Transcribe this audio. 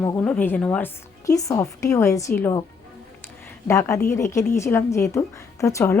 মোমোগুলো ভেজে নেবো। আর কি সফটই হয়েছিল, ঢাকা দিয়ে রেখে দিয়েছিলাম যেহেতু। তো চলো।